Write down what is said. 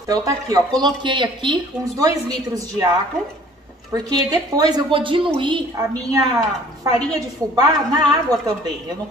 Então tá aqui, ó, coloquei aqui uns 2 litros de água, porque depois eu vou diluir a minha farinha de fubá na água também. Eu não